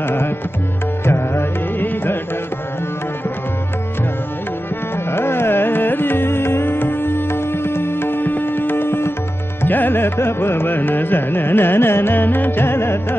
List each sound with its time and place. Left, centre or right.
0.0 s tabla: left
1.0 s music: left
5.1 s carnatic music: left